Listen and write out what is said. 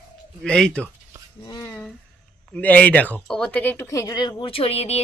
এই তো, এই দেখো, ওপর থেকে একটু খেজুরের গুড় ছড়িয়ে দিয়ে।